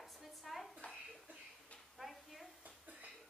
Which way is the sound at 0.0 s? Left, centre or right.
Centre.